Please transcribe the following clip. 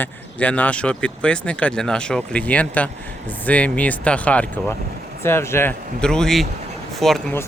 Для нашого підписника, для нашого клієнта з міста Харкова. Це вже другий Ford.